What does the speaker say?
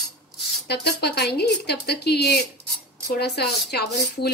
तब तक पकाएंगे तब तक कि ये थोड़ा सा चावल फूल।